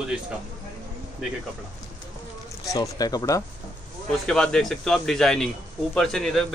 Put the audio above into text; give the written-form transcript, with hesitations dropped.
इसका देखिए कपड़ा सॉफ्ट है कपड़ा। उसके बाद देख सकते हो आप डिजाइनिंग ऊपर से नीचे।